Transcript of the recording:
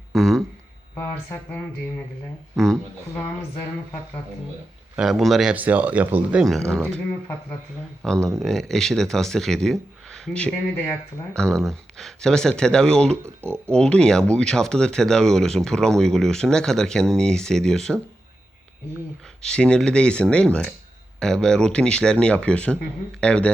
Hı hı. Bağırsaklarımı düğümlediler. Hı. Kulağımın zarını patlattılar. Bunları hepsi yapıldı değil mi? Anladım. Düğümü patlattılar. Anladım. Eşi de tasdik ediyor. Midemi de yaktılar. Anladım. Sen mesela tedavi oldun ya, bu 3 haftadır tedavi oluyorsun, program uyguluyorsun. Ne kadar kendini iyi hissediyorsun? İyi. Sinirli değilsin değil mi? Ve rutin işlerini yapıyorsun. Evde.